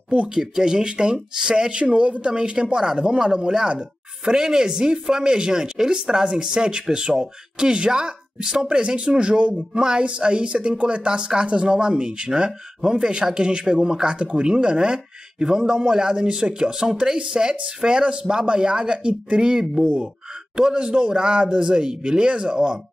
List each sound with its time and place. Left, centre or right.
0.3 s speech: right
1.7 s a woman's voice: right
8.6 s speech: right
19.6 s speech: centre
20.5 s speech: right